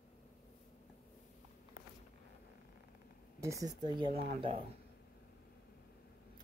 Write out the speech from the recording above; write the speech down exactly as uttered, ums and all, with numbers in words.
This is the Yolondo.